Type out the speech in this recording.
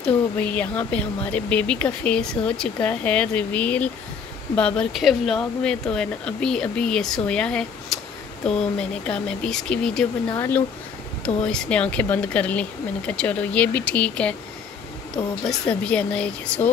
तो भाई यहाँ पे हमारे बेबी का फेस हो चुका है रिवील बाबर के व्लॉग में। तो है ना अभी अभी ये सोया है, तो मैंने कहा मैं भी इसकी वीडियो बना लूँ, तो इसने आंखें बंद कर ली। मैंने कहा चलो ये भी ठीक है। तो बस अभी है ना ये सो।